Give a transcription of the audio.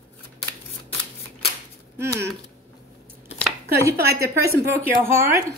Because you feel like the person broke your heart.